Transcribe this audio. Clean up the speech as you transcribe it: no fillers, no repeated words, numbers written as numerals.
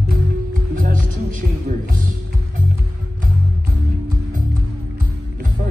It has two chambers. The first